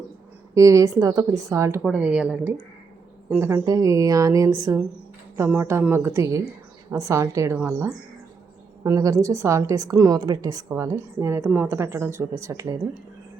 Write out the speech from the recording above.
ఇవి వేసిన తర్వాత కొంచెం సాల్ట్ కూడా వేయాలండి. ఎందుకంటే ఈ ఆనియన్స్ టమాటా మగ్గుతాయి ఆ సాల్ట్ వేయడం వల్ల. అందుగురించి సాల్ట్ వేసుకుని మూత పెట్టేసుకోవాలి. నేనైతే మూత పెట్టడం చూపించట్లేదు.